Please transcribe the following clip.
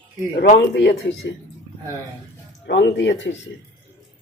রং দিয়ে থুইছে। হ্যাঁ। রং দিয়ে থুইছে।